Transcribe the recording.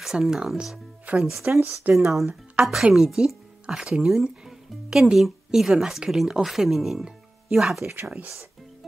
Some nouns. For instance, the noun après-midi, afternoon, can be either masculine or feminine. You have the choice.